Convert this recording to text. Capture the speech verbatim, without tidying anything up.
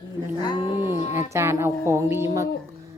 นี่อาจารย์เอาของดีมา